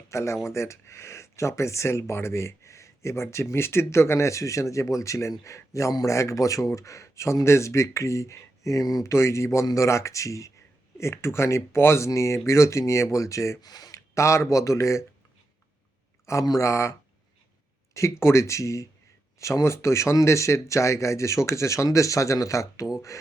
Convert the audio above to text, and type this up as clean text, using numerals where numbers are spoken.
তাহলে আমাদের চপের সেল বাড়বে। এবার যে মিষ্টির দোকানে অ্যাসোসিয়েশনে যে বলছিলেন যে আমরা এক বছর সন্দেশ বিক্রি তৈরি বন্ধ রাখছি, একটুখানি পজ নিয়ে, বিরতি নিয়ে বলছে, তার বদলে আমরা ঠিক করেছি সমস্ত সন্দেশের জায়গায় যে শোকেসে সন্দেশ সাজানো থাকতো।